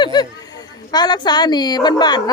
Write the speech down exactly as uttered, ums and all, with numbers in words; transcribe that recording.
ค่ารักษานี่บ้านๆ